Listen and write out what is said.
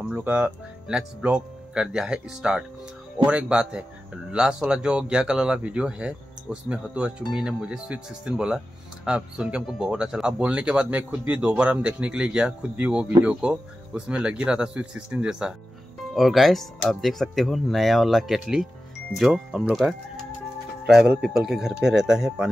हम लोग का नेक्स्ट ब्लॉग कर दिया है स्टार्ट। और एक बात है, लास्ट वाला जो गया कल वाला वीडियो है उसमें हतु और चुमी ने मुझे स्वीट 16 बोला। आप सुन के हमको बहुत अच्छा लगा। अब बोलने के बाद मैं खुद भी दोबारा हम देखने के लिए गया खुद भी वो वीडियो को, उसमें लग ही रहा था स्वीट 16 जैसा। और गाइस आप देख सकते हो नया वाला केटली जो हम लोग का ट्राइबल पीपल के घर पे रहता है पानी।